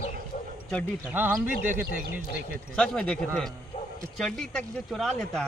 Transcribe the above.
चड्डी तक। हाँ, हम भी देखे थे, एक न्यूज़ देखे थे। सच में देखे थे? तो चड्डी तक जो चुरा लेता है।